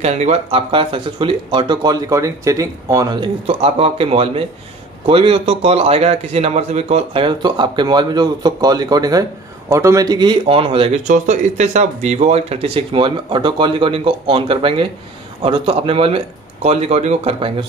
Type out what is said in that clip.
करने के बाद आपका successfully auto call recording setting on हो जाएगी। तो आप आपके मोबाइल में कोई भी दोस्तों कॉल आएगा या किसी नंबर से भी कॉल आएगा तो आपके मोबाइल में जो दोस्तों कॉल रिकॉर्डिंग है ऑटोमेटिक ही ऑन हो जाएगी। दोस्तों इस तरह से आप Vivo Y36 mobile में auto call recording को ऑन कर पाएंगे और दोस्तों अपने मोबाइल में कॉल रिकॉर्डिंग को कर पाएंगे।